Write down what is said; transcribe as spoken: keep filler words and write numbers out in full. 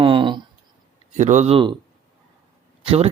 ఈరోజు చివరి.